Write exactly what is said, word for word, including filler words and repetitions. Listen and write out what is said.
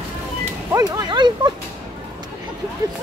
Oy, oy, oy, oy!